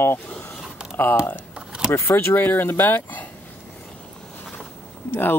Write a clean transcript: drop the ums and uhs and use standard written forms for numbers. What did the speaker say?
Refrigerator in the back. Got a